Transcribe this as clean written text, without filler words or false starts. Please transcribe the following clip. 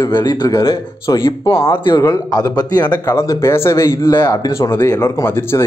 வெளியிட்டிருக்காரு. ஸோ இப்போ ஆர்த்தி அவர்கள் அதை பற்றி என்கிட்ட கலந்து பேசவே இல்லை அப்படின்னு சொன்னது எல்லாருக்கும் அதிர்ச்சி தான்.